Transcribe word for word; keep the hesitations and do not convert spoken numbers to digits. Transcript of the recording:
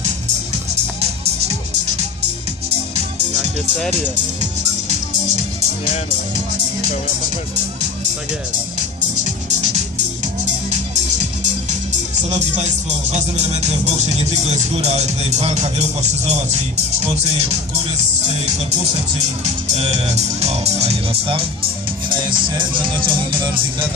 Jakie serie. Nie no, pełna perfekcja. Tak jest. Szanowni Państwo, ważnym elementem w boksie nie tylko jest góra, ale tutaj walka wielopłaszczyznowa, czyli połączenie góry z korpusem, czyli e, o, a nie dostał, nie dajesz się, dociągnij go narożnika.